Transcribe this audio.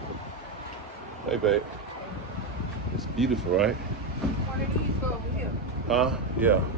Hey, babe. It's beautiful, right? One of these go over here. Huh? Yeah.